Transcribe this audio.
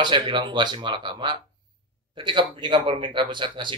Saya bilang buah simalakama, ketika kebijakan pemerintah pusat ngasih